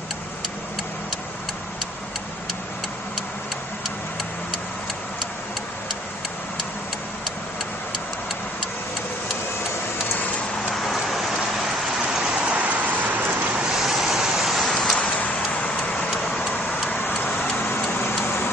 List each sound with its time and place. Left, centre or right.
10.7 s vehicle: centre
12.1 s vehicle: centre
12.5 s vehicle: right
13.6 s vehicle: centre
13.8 s a sound: centre
15.0 s vehicle: left